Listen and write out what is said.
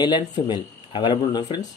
Male and female available ఉన్నాయి friends.